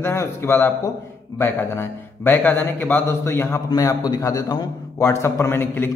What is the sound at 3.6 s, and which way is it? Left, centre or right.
A man's voice, left.